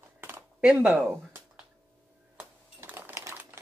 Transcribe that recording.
Bimbo.